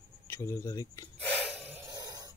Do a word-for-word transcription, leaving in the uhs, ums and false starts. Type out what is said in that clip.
ଚଉଦ ତାରିଖ।